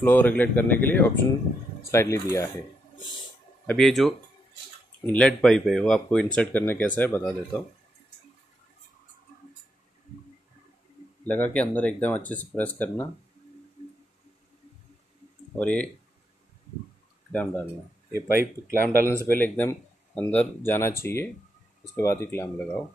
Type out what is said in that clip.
Flow regulate करने के लिए ऑप्शन स्लाइटली दिया है। अब ये जो इनलेट पाइप है वो आपको इंसर्ट करना कैसा है बता देता हूँ। लगा के अंदर एकदम अच्छे से प्रेस करना और ये क्लैम्प डालना। ये पाइप क्लैम्प डालने से पहले एकदम अंदर जाना चाहिए, उसके बाद ही क्लैम्प लगाओ।